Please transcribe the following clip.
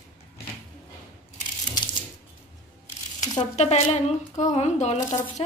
सबसे पहले इनको हम दोनों तरफ से।